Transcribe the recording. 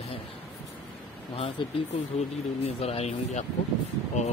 है, वहाँ से बिल्कुल थोड़ी दूर नज़र आ रही होंगी आपको। और।